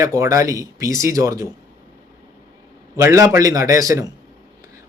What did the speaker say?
കോടാലി PC ജോർജും വെള്ളാപ്പള്ളി നടേശനും.